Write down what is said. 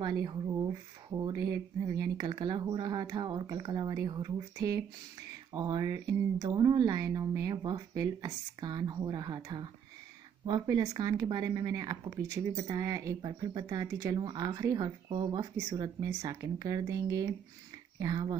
वाले हरूफ हो रहे, यानी कलकला हो रहा था और कलकला वाले हरूफ थे और इन दोनों लाइनों में वफ़ बिल अस्कान हो रहा था। वफ़ बिल अस्कान के बारे में मैंने आपको पीछे भी बताया, एक बार फिर बताती चलूँ। आखिरी हर्फ को वफ़ की सूरत में साकिन कर देंगे। यहाँ।